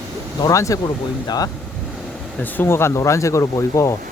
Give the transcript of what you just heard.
노란색으로 보입니다. 숭어가 노란색으로 보이고.